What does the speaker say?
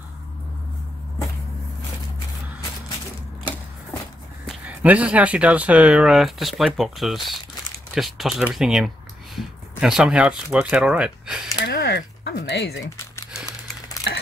And this is how she does her display boxes. Just tosses everything in. And somehow it works out alright. I know. I'm amazing.